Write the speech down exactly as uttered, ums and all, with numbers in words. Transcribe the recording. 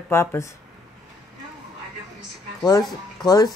Papa's. No, I don't. Close, close.